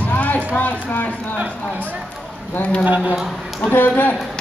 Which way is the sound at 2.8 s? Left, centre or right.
Right.